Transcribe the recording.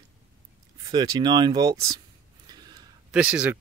39 volts. This is a